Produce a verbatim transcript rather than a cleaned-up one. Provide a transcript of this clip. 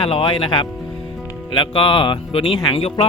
ร้อย นะครับ แล้วก็ตัวนี้หางยกล่อง